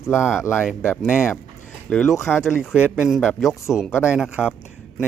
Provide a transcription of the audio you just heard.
ล่าลายแบบแนบ หรือลูกค้าจะ request เป็นแบบยกสูงก็ได้นะครับ ใน